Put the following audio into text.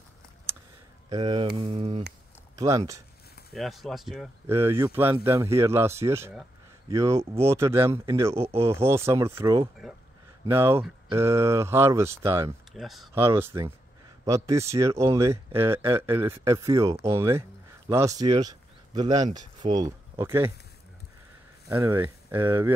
Plant. Yes, last year. You plant them here last year. Yeah. You water them in the whole summer through. Yeah. Now harvest time. Yes. Harvesting. But this year only a few only. Last year the land full. Okay. Anyway, we